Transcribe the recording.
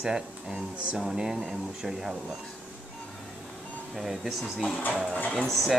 Set and sewn in, and we'll show you how it looks. Okay, this is the inset.